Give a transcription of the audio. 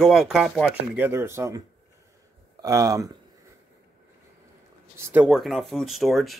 Go out copwatching together or something. Still working on food storage.